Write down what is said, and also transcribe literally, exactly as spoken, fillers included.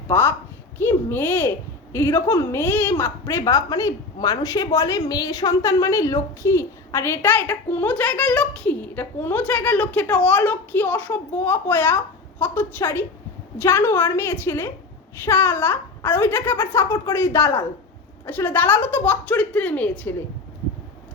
বাপ, কি মেয়ে, এইরকম মেয়ে, বাপরে বাপ। মানে মানুষে বলে মেয়ে সন্তান মানে লক্ষ্মী, আর এটা এটা কোনো জায়গার লক্ষ্মী, এটা কোনো জায়গার লক্ষ্মী, এটা অলক্ষ্মী, অসভ্য, অপয়া, হতচ্ছাড়ি জানোয়ার মেয়ে ছেলে শালা। আর ওইটাকে আবার সাপোর্ট করে ওই দালাল। আসলে দালালও তো বদ চরিত্রের মেয়ে ছেলে।